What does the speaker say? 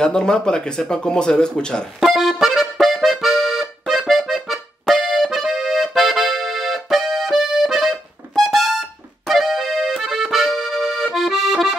Normal para que sepan cómo se debe escuchar.